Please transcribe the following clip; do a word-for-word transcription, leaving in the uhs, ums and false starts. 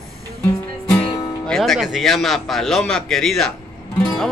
Esta que se llama Paloma Querida.